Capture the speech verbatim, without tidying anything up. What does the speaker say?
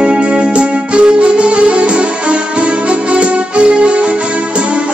(no speech)